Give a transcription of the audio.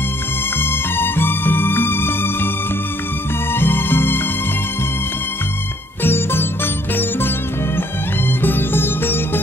(no speech)